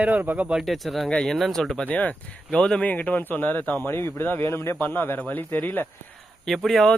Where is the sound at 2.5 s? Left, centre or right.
Centre.